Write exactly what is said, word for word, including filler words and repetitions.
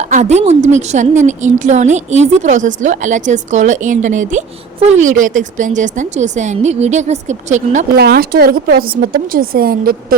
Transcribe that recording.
అదే ముంత మిక్చర్ని నేను ఇంట్లోనే ఈజీ ప్రాసెస్లో ఎలా చేసుకోవాలో ఏంటనేది ఫుల్ వీడియో అయితే ఎక్స్ప్లెయిన్ చేస్తాను, చూసేయండి. వీడియో ఎక్కడ స్కిప్ చేయకుండా లాస్ట్ వరకు ప్రాసెస్ మొత్తం చూసేయండి.